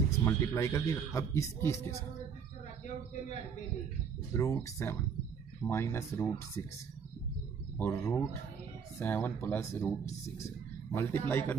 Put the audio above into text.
6 multiply कर दिया। अब इसकी इसके साथ √7 माइनस √6 और √7 प्लस √6 मल्टीप्लाई करने।